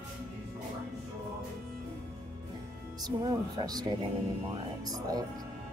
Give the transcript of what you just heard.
It's more than frustrating anymore. It's like